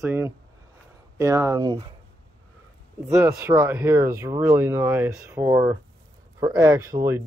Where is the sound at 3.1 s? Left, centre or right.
Centre.